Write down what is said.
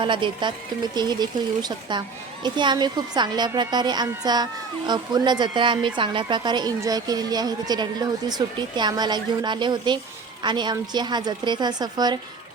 मला देतात, तुम्ही तेही देखील घेऊ शकता. इथे आम्ही खूप चांगल्या प्रकारे आमचा पूर्ण जत्रा आम्ही चांगल्या प्रकारे एन्जॉय केलेली आहे. त्याच्या डॅडीला होती सुट्टी, ते आम्हाला घेऊन आले होते आणि आमची हा जत्रेचा सफर.